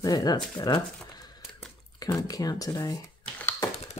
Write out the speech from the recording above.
There, that's better. Can't count today.